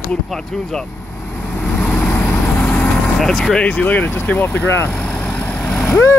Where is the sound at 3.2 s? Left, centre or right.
Centre.